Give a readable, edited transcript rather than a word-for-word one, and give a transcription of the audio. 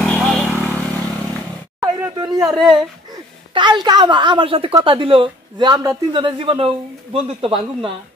আরে দুনিয়া রে, কালকে আমার সাথে কথা দিল যে আমরা তিনজনের জীবনেও বন্ধুত্ব ভাঙুম না।